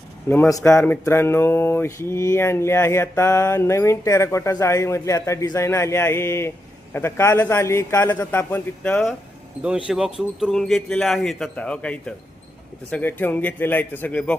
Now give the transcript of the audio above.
नमस्कार मित्रांनो, ही आणली आहे आता नवीन टेराकोटा जाळीमधली आता डिझाईन आली आहे. आता कालच आली, कालच आता आपण तिथं 200 बॉक्स उतरवून घेतलेले आहेत. आता हो का, इथं सगळे ठेवून घेतलेले आहेत सगळे बॉक्स.